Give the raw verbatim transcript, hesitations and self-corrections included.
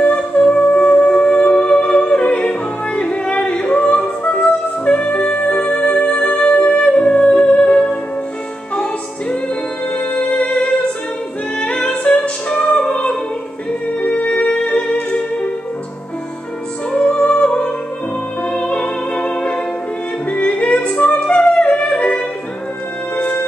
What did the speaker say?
Höre einer Jungfrau flehen, aus diesen Versen Staunung wird, soll mein Gebet zu dir.